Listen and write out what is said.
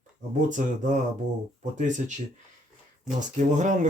Або це, да, або по 1000 у нас кілограм.